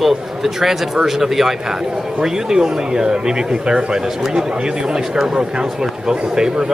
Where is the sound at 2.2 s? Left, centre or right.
Centre.